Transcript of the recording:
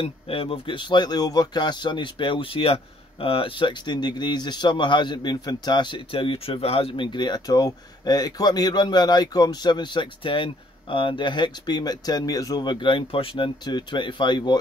We've got slightly overcast sunny spells here, 16 degrees. The summer hasn't been fantastic, to tell you the truth. It hasn't been great at all. Equipment here, run with an ICOM 7610 and a hex beam at 10 metres over ground, pushing into 25 watts.